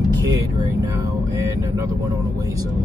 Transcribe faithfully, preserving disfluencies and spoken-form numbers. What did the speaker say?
Kid right now and another one on the way, so.